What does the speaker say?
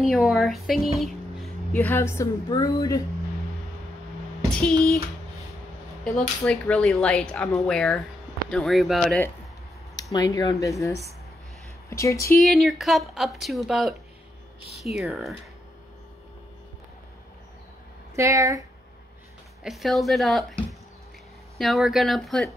Your thingy, you have some brewed tea. It looks like really light, I'm aware. Don't worry about it. Mind your own business. Put your tea in your cup up to about here. There. I filled it up. Now we're gonna put